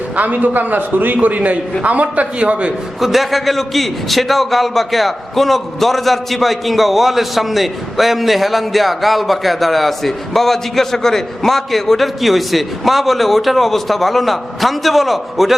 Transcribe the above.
আমি তো কান্না শুরুই করি নাই, আমারটা কি হবে? দেখা গেল কি সেটাও গাল বাঁকেয়া কোনো দরজার চিপায় কিংবা ওয়ালের সামনে এমনি হেলান দেয়া গাল বাঁকেয়া দাঁড়ায় আছে। বাবা জিজ্ঞাসা করে মাকে, ওইটার কি হয়েছে? মা বলে ওইটার অবস্থা ভালো না, থামতে বলো। ওইটা।